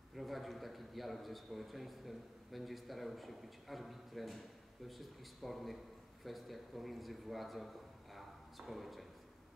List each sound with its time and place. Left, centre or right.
0.1 s a man's voice: centre